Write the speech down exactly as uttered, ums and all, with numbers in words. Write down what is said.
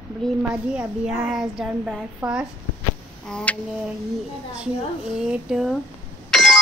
Maji Abiha has done breakfast and uh, he, she ate.